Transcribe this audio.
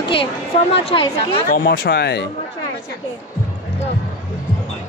Okay, four more tries, okay? Four more try. Four more tries, okay. Go.